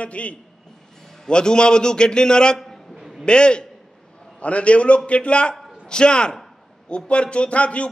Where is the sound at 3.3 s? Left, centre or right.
Left.